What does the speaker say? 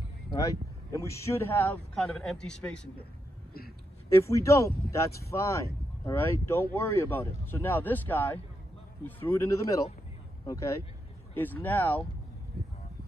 All right? And we should have kind of an empty space in here. If we don't, that's fine. All right? Don't worry about it. So now this guy who threw it into the middle, okay, is now